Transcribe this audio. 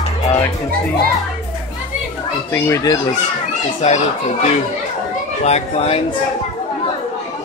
I can see the thing we did was decided to do black lines.